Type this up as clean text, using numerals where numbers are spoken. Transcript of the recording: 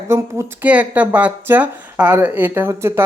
একদম পুচকে একটা বাচ্চা, আর এটা হচ্ছে তার।